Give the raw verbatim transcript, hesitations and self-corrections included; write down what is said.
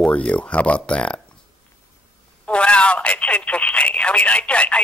You? How about that? Well, it's interesting. I mean, I, I